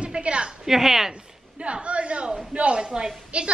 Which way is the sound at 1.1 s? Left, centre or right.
Right.